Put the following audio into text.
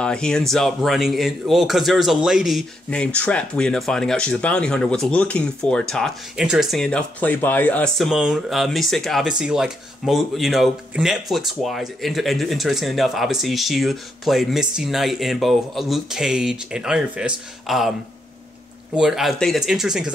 He ends up running in, well, because there's a lady named Trap, we end up finding out she's a bounty hunter, was looking for Tak. Interesting enough, played by Simone Missick, obviously, like, you know, Netflix-wise, interesting enough, obviously, she played Misty Knight in both Luke Cage and Iron Fist. What I think that's interesting because